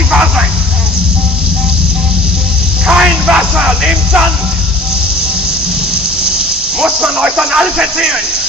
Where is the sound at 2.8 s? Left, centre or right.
Right.